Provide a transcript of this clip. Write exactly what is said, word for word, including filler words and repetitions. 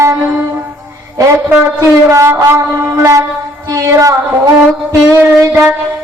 এ তো চির অম্লান, চির মুক্তির দান।